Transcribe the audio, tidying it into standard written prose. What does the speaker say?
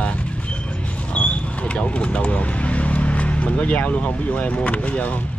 Đó, ngay chỗ khu vực đầu rồi. Mình có giao luôn không? Ví dụ ai mua mình có giao không?